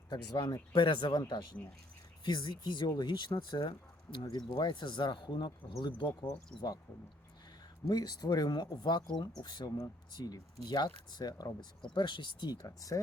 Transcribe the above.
Так зване перезавантаження. Фізіологічно це відбувається за рахунок глибокого вакууму. Ми створюємо вакуум у всьому тілі. Як це робиться? По-перше, стійка. Це